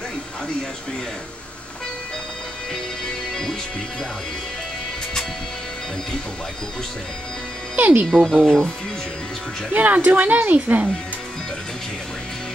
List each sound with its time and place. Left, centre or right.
2.7 s music: centre
7.7 s music: right
8.1 s speech: centre
9.7 s a woman's voice: right